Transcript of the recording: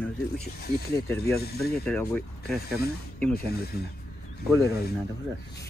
O'zi 3 2 litr, bu yog'i 1 litr обой краска bilan emulsiyani o'zi bilan. Ko'lir olinadi, xullas.